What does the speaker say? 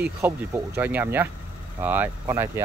Không dịch vụ cho anh em nhé. Đấy, con này thì.